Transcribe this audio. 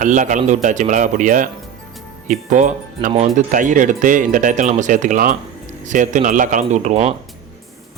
நல்லா கலந்து விட்டாச்சு மிளகாய் பொடியை. இப்போது நம்ம வந்து தயிர் எடுத்து இந்த டயத்தில் நம்ம சேர்த்துக்கலாம். சேர்த்து நல்லா கலந்து விட்ருவோம்.